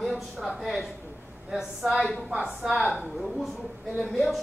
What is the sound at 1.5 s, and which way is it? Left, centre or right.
A woman's voice, centre.